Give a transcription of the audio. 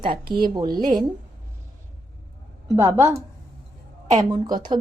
তাকিয়ে বললেন, বাবা, এমন কথা।